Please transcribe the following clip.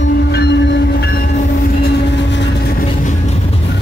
(no speech)